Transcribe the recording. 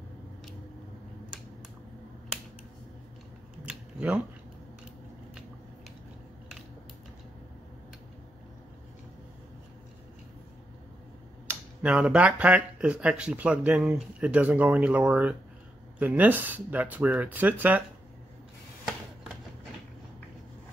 There you go. Now the backpack is actually plugged in. It doesn't go any lower than this. That's where it sits at.